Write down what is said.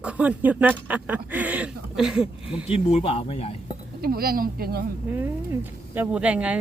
คนอยู่นะคะ นมจีนบูหรือเปล่าแม่ใหญ่ จะบูได้นมจีนเนาะ จะบูได้ไง